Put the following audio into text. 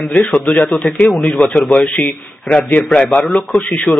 কেন্দ্রে সদ্যজাত থেকে 19 বছর বয়সী রাজ্যের প্রায় 12 লক্ষ শিশুর।